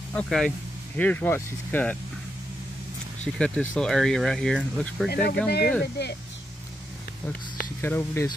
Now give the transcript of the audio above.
Okay, here's what she's cut. She cut this little area right here. It looks pretty daggone good. Looks, she cut over this.